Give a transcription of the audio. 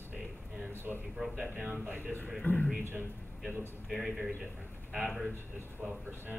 State. And so if you broke that down by district and region, it looks very, very different. Average is 12%.